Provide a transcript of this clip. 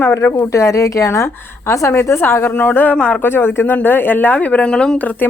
അവരുടെ കൂട്ടുകാരെയൊക്കെയാണ്. ആ സമയത്ത് സാഗറിനോട് മാർക്കോ ചോദിക്കുന്നുണ്ട്, എല്ലാ വിവരങ്ങളും കൃത്യം.